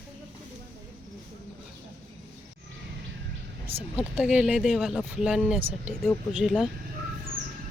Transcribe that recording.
समर्थ गेले देवाला फुलं आणण्यासाठी देवपूजेला.